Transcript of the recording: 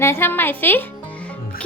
ไหนทำใหม่สิ